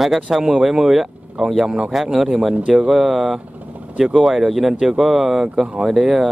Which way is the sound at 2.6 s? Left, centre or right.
Right.